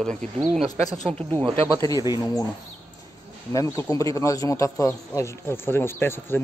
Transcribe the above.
Aqui do Uno, as peças são tudo Uno, até a bateria veio no Uno. O mesmo que eu comprei para nós desmontar, para fazer umas peças, fazer.